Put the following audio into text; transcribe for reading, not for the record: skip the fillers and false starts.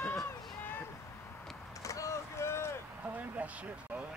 So good! I landed that shit.